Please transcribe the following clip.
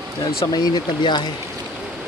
Yan sa mainit na biyahe.